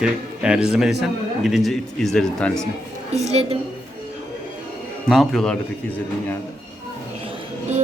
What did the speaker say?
Eğer izlemediysen gidince izleriz bir tanesini. İzledim. Ne yapıyorlardı peki izlediğin yerde?